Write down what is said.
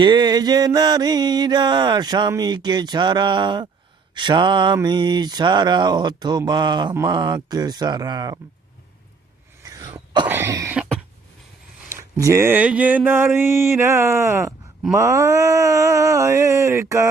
যে যে নারীরা স্বামীকে ছাড়া, স্বামী ছাড়া অথবা মাকে ছাড়া, যে যে নারীরা মায়ের।